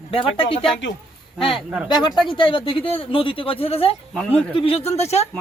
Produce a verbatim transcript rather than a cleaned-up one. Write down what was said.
ব্যাপারটা কি? হ্যাঁ, ব্যাপারটা কি? এবার দেখি নদীতে কত মুক্তি বিসর্জন দিচ্ছে।